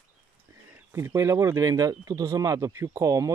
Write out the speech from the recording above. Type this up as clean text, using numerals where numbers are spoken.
Quindi poi il lavoro diventa tutto sommato più comodo.